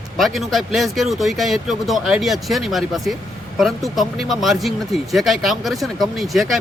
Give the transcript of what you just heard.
બાકીનું કાંઈ પ્લેસ કર્યું તો એ કાંઈ એટલો બધો આઈડિયા છે નહીં મારી પાસે, પરંતુ કંપનીમાં માર્જિન નથી. જે કાંઈ કામ કરે છે ને કંપની, જે કાંઈ.